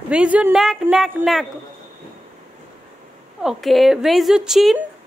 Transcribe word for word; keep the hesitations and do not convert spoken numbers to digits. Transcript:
Where is your neck? Neck, neck. Okay. Where is your chin?